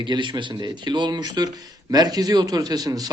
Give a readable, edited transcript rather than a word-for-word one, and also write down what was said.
Gelişmesinde etkili olmuştur. Merkezi otoritesinin